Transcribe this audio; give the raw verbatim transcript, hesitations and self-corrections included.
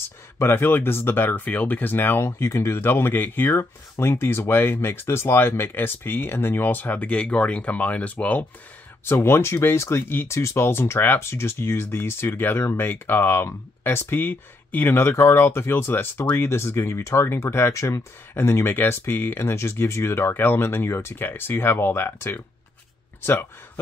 But I feel like this is the better field because now you can do the double negate here, link these away, makes this live, make S P, and then you also have the Gate Guardian combined as well. So once you basically eat two spells and traps, you just use these two together, make um, S P, eat another card off the field, so that's three. This is gonna give you targeting protection, and then you make S P, and then it just gives you the Dark Element, then you O T K. So you have all that too. So